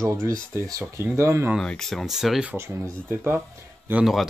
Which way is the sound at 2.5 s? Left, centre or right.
Right.